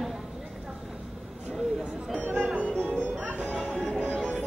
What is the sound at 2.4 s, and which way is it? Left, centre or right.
Music, right.